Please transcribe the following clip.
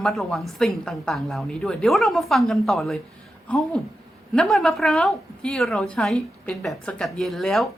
มัดระวังสิ่งต่างๆ เหล่านี้ด้วย เดี๋ยวเรามาฟังกันต่อเลย เอ้าน้ำมันมะพร้าวที่เราใช้เป็นแบบสกัดเย็นแล้ว